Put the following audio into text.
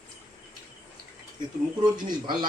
এ তো মুখরোচক জিনিস, ভাল।